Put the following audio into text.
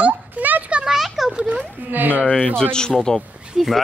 Nou, ik kan mijn hek open doen. Nee, er zit een slot op. Nee.